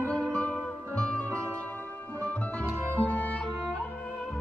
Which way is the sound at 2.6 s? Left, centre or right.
Right.